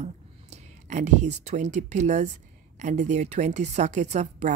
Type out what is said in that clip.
And his 20 pillars and their 20 sockets of brass.